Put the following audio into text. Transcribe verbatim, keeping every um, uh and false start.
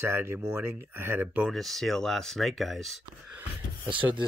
Saturday morning. I had a bonus sale last night, guys. I sold this.